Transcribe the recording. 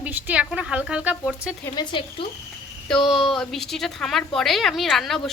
বৃষ্টি এখনো হালকা হালকা পড়ছে, থেমেছে একটু। তো বৃষ্টিটা থামার পরেই আমি রান্না।